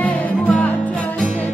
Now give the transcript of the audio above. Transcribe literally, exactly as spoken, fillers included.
ဘဝအတွက်။